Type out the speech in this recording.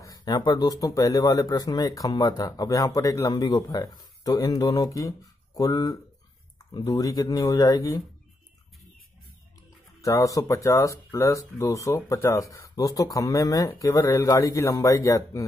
यहाँ पर दोस्तों पहले वाले प्रश्न में एक खंबा था, अब यहाँ पर एक लंबी गुफा है, तो इन दोनों की कुल दूरी कितनी हो जाएगी? 450 प्लस 250। दोस्तों खंबे में केवल रेलगाड़ी की लंबाई ज्ञात।